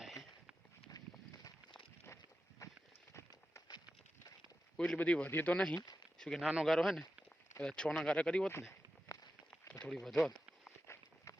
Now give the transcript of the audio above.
એટલી બધી વધી તો નહીં, શું કે નાનો ગારો હે ને, કદાચ છોના ગારે કરી હોત ને તો થોડી વધોત.